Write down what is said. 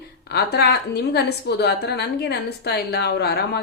ಆ ಥರ ನಿಮ್ಗೆ ಅನಿಸ್ಬೋದು, ಆ ಥರ ನನಗೇನು ಅನ್ನಿಸ್ತಾ ಇಲ್ಲ. ಅವ್ರು ಆರಾಮಾಗಿ.